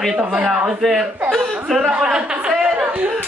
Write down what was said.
Kita mo na ako, sir. Sir, ako lang to, sir.